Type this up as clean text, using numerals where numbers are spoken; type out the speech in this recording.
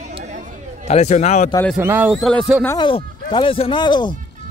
Está lesionado, está lesionado, está lesionado, está lesionado.